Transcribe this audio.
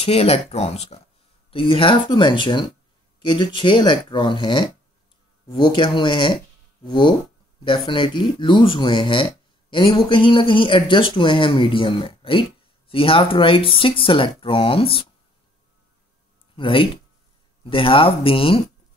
6 electrons का। तो you have to mention कि जो 6 इलेक्ट्रॉन हैं वो क्या हुए हैं, वो डेफिनेटली लूज हुए हैं, यानी वो कहीं ना कहीं एडजस्ट हुए हैं मीडियम में, right. So you have to write 6 electrons, right, they have been